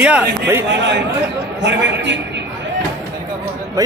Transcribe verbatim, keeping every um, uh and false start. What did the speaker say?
भैया भाई। हर व्यक्ति।